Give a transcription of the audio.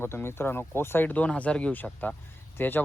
मित्रांनो, कोसाईड 2000 घेऊ शकता. त्याच्या.